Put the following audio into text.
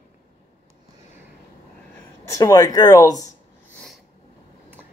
To my girls.